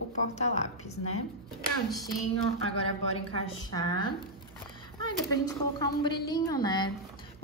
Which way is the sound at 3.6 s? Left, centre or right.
Centre.